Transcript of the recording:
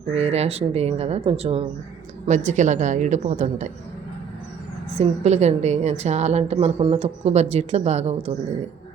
ఇవి రేషన్ బియ్యం కదా, కొంచెం మజ్జిగ ఇలాగా ఇడిపోతుంటాయి. సింపుల్గా అండి, చాలా అంటే మనకున్న తక్కువ బడ్జెట్లో బాగా అవుతుంది ఇది.